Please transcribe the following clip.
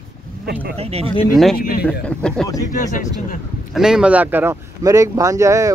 नहीं, मजाक कर रहा हूँ। मेरे एक भांजा है।